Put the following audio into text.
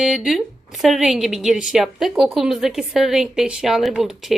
Dün sarı rengi bir giriş yaptık. Okulumuzdaki sarı renkli eşyaları bulduk.